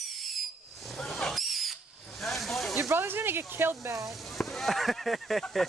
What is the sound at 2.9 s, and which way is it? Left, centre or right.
Speech, right.